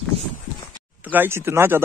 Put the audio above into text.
तो गाइस इतना ज़्यादा।